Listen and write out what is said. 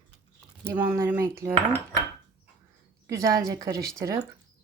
Limonlarımı ekliyorum. Güzelce karıştırıp.